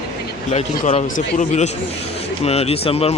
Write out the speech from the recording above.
Lighting করা হয়েছে পুরো ডিসেম্বর।